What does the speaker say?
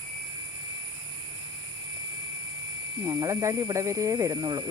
ഞങ്ങളെന്തായാലും ഇവിടെ വരെയേ വരുന്നുള്ളൂ.